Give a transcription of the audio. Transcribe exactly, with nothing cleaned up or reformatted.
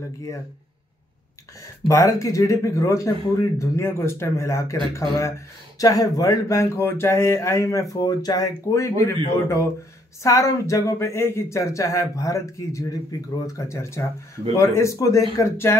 लगी है। भारत की G D P growth ने पूरी दुनिया को इस टाइम हिला के रखा हुआ है। चाहे वर्ल्ड बैंक हो, चाहे I am F हो, चाहे कोई भी रिपोर्ट हो, सारों जगहों पे एक ही चर्चा है, भारत की G D P growth का चर्चा। और इसको देखकर चाइना।